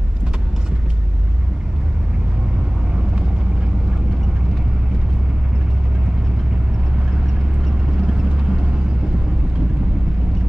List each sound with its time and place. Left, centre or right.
8.0 s vehicle: centre